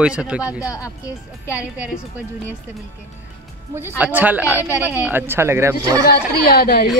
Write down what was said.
कोई सब बाद आपके प्यारे प्यारे सुपर जूनियर्स से मिलके मुझे अच्छा लग रहा है बहुत। शिवरात्रि याद आ रही है।